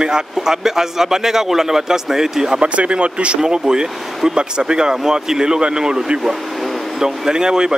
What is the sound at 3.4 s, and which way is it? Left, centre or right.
Speech, right.